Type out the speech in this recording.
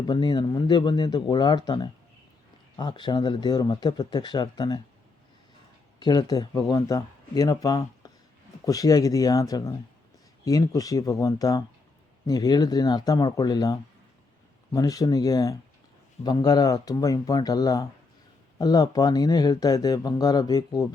ಬನ್ನಿ, ನನ್ನ ಮುಂದೆ ಬನ್ನಿ ಅಂತ ಗೋಳಾಡ್ತಾನೆ. ಆ ಕ್ಷಣದಲ್ಲಿ ದೇವರು ಮತ್ತೆ ಪ್ರತ್ಯಕ್ಷ ಆಗ್ತಾನೆ. ಕೇಳುತ್ತೆ ಭಗವಂತ, ಏನಪ್ಪ ಖುಷಿಯಾಗಿದೆಯಾ ಅಂತ ಹೇಳ್ತಾನೆ. ಏನು ಖುಷಿ ಭಗವಂತ, ನೀವು ಹೇಳಿದ್ರಿ ನಾನು ಅರ್ಥ ಮಾಡ್ಕೊಳ್ಳಿಲ್ಲ. ಮನುಷ್ಯನಿಗೆ ಬಂಗಾರ ತುಂಬ ಇಂಪಾರ್ಟೆಂಟ್ ಅಲ್ಲ. ಅಲ್ಲಪ್ಪ, ನೀನೇ ಹೇಳ್ತಾ ಇದ್ದೆ ಬಂಗಾರ ಬೇಕು.